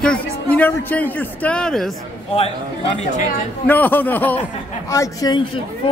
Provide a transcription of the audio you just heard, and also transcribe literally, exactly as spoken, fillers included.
Because you never changed your status. Oh, I, you want me to change it? No, no. I changed it for.